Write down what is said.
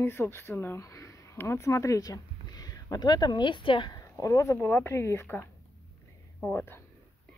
Собственную. Вот смотрите. Вот в этом месте у розы была прививка. Вот.